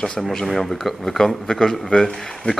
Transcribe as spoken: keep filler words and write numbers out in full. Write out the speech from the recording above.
Czasem możemy ją wyko- wyko- wyko- wy-